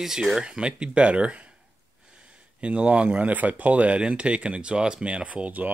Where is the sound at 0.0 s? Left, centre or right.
Centre.